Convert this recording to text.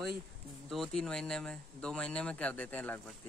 वही 2-3 महीने में, 2 महीने में कर देते हैं लगभग।